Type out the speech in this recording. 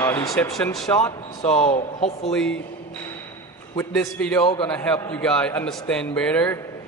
Deception shot. So hopefully with this video gonna help you guys understand better.